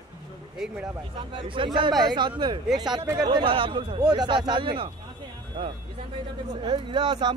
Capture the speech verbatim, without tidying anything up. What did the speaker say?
एक मिनट भाई, ईशान भाई साथ में, एक साथ में करते हैं आप लोग। ओ दादा साथ में ना। हाँ इधर सामने।